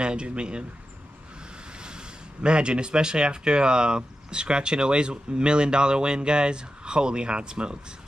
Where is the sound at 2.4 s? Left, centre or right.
Right.